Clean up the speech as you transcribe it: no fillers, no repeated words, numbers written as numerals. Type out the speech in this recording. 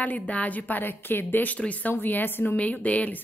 Para que destruição viesse no meio deles.